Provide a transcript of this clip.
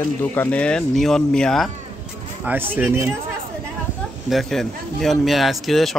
দোকানে নিয়ন মিয়া আসছে। দেখেন নিয়ন মিয়া আজকে।